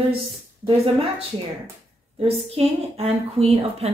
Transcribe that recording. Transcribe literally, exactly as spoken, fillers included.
There's, there's a match here. There's King and Queen of Pentacles.